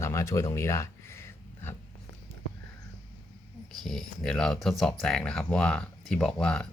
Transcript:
สามารถช่วยตรงนี้ได้ นะครับ โอเคเดี๋ยวเราทดสอบแสงนะครับว่าที่บอกว่า